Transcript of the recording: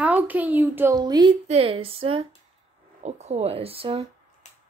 How can you delete this? Of course.